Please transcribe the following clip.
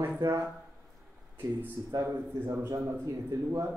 Muestra que se está desarrollando aquí en este lugar.